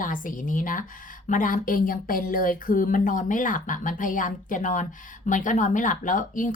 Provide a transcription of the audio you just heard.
ราศีนี้นะ มาดามเองยังเป็นเลย คือมันนอนไม่หลับอ่ะ มันพยายามจะนอน มันก็นอนไม่หลับแล้วยิ่ง